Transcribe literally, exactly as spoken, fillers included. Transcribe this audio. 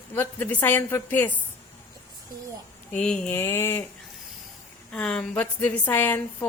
What's the Visayan for piss? Here. Ihi. Um, what's the Visayan for